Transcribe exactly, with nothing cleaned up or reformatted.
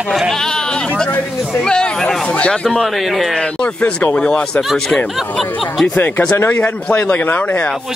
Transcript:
Got the money in hand. Or physical when you lost that first game, do you think? Because I know you hadn't played like an hour and a half.